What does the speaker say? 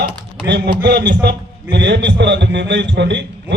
మేము ముగ్గురం ఇస్తాం, మీరు ఏమి ఇస్తారో అది నిర్ణయించుకోండి.